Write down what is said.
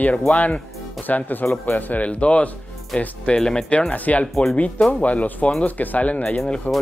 1, o sea, antes solo podía hacer el 2. Le metieron así al polvito o a los fondos que salen ahí en el juego,